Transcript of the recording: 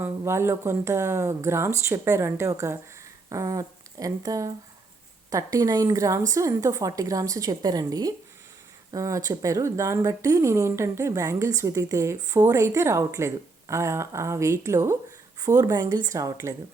వాళ్ళు కొంత గ్రామ్స్ చెప్పారు. అంటే ఒక ఎంత 39 గ్రామ్స్ ఎంతో 40 గ్రామ్స్ చెప్పారండి. చెప్పారు. దాన్ని బట్టి నేను ఏంటంటే బ్యాంగిల్స్ వెతికితే 4 అయితే రావట్లేదు. ఆ వెయిట్లో 4 బ్యాంగిల్స్ రావట్లేదు.